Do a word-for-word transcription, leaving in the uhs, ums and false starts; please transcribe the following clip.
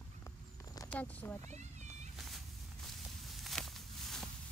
ちゃんと座って。